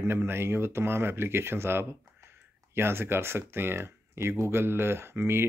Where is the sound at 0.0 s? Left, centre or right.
Right.